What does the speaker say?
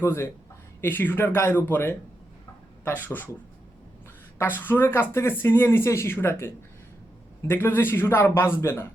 যে এই শিশুটার গায়ের উপরে তার শ্বশুর, তার শ্বশুরের কাছ থেকে ছিনিয়ে নিছে এই শিশুটাকে। দেখলো যে শিশুটা আর বাঁচবে না।